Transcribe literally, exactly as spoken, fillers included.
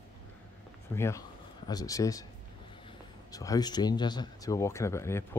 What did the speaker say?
From here, as it says. So how strange is it to be walking about an airport?